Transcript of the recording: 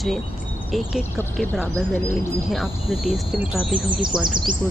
एक एक कप के बराबर मैंने ये ली है। आप अपने टेस्ट के मुताबिक इनकी क्वांटिटी को।